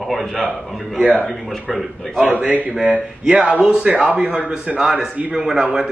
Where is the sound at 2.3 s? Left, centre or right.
Right.